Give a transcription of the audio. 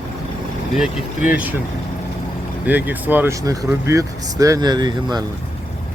Ніяких тріщин, ніяких сварочних робіт, состояние оригінальне.